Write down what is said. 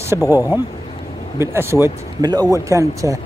صبغوهم بالأسود. من الأول كانت.